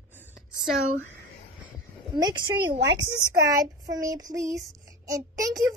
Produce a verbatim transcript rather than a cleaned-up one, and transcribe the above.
So make sure you like, subscribe for me, please. And thank you.